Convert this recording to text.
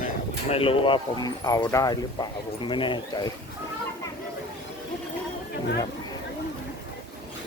ไม่รู้ว่าผมเอาได้หรือเปล่าผมไม่แน่ใจ นี่ครับ